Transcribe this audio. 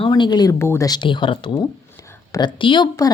ಬದಲಾವಣೆಗಳಿರ್ಬಹುದಷ್ಟೇ ಹೊರತು ಪ್ರತಿಯೊಬ್ಬರ.